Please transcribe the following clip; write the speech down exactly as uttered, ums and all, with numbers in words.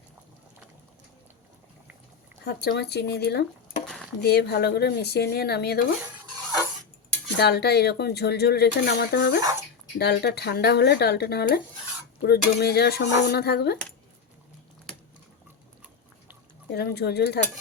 Half চামচ চিনি দিলাম, দিয়ে ভালো করে মিশিয়ে নিয়ে নামিয়ে দেবো। ডালটা এরকম ঝোল ঝোল রেখে নামাতে হবে। ডালটা ঠান্ডা হলে, ডালটা না হলে পুরো জমে যাওয়ার সম্ভাবনা থাকবে। এরকম ঝোল ঝোল থাক।